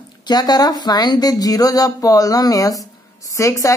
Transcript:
क्या करा, find the zeros of polynomials 6x।